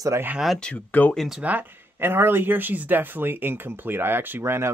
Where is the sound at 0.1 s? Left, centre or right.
Right.